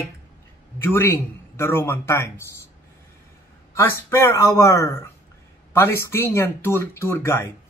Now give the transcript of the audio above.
During the Roman times. As per our Palestinian tour guide,